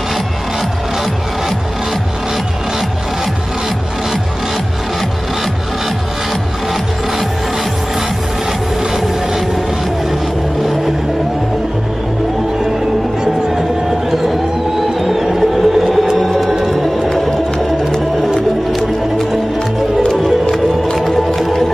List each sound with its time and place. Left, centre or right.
8.9 s music: centre
13.6 s music: centre
15.3 s a sound: centre
20.4 s music: left